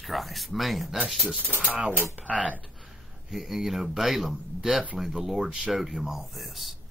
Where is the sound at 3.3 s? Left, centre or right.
Centre.